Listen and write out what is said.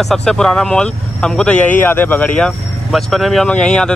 सबसे पुराना मॉल हमको तो यही याद है बगड़िया। बचपन में भी हम लोग यहीं आते।